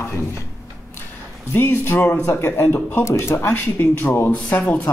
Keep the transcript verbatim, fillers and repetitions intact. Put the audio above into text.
These drawings that get end up published are actually being drawn several times.